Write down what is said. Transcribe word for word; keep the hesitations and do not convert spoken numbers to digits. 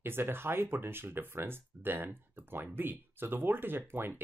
is at a higher potential difference than the point B. So the voltage at point